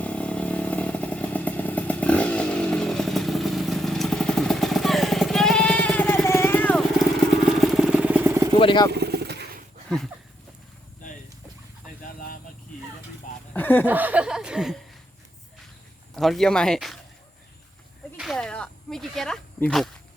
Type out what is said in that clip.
เย้ได้แล้ว สวัสดีครับ ได้ดารามาขี่แล้วมีบาทนะ ถอนเกียร์ใหม่ เมื่อกี้เกียร์อะไรแล้วอะมีกี่เกียร์นะ มีหก